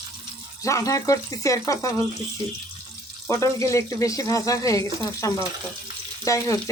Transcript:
রান্না করতেছি আর কথা বলতেছি। পটল গেলে একটু বেশি ভাজা হয়ে গেছে সম্ভবত। যাই হোক।